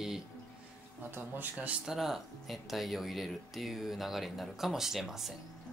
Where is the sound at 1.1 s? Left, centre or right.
Right.